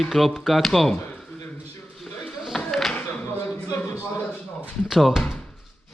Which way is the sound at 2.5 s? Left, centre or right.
Centre.